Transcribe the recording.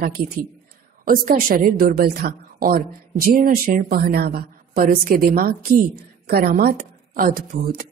की थी। उसका शरीर दुर्बल था और जीर्ण शीर्ण पहनावा, पर उसके दिमाग की करामात अद्भुत।